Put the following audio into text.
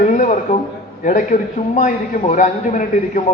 എല്ലാവർക്കും ഇടയ്ക്കൊരു ചുമ്മാ ഇരിക്കുമ്പോൾ, ഒരു 5 മിനിറ്റ് ഇരിക്കുമ്പോൾ.